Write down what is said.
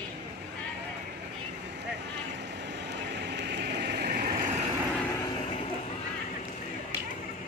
(no speech)